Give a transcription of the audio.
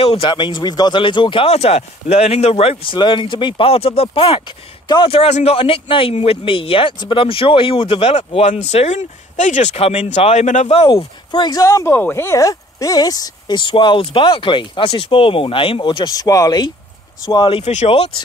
That means we've got a little Carter, learning the ropes, learning to be part of the pack. Carter hasn't got a nickname with me yet, but I'm sure he will develop one soon. They just come in time and evolve. For example, here, this is Swarles Barkley. That's his formal name, or just Swally. Swally for short.